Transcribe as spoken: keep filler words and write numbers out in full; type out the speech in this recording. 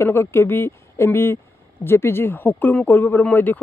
কেনেকৈ K B, M B, J P G সকলো মই কৰিব পাৰোঁ, মই দেখুৱাম।